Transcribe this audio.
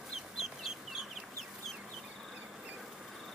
(no speech)